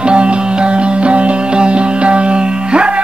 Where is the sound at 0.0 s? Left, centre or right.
Right.